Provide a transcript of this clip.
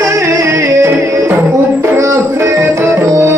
ಉಗ್ರಸೇನನು.